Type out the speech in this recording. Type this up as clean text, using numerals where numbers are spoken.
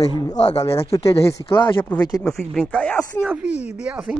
Ó, galera, aqui eu tenho da reciclagem, aproveitei que meu filho brincar. É assim a vida, é assim.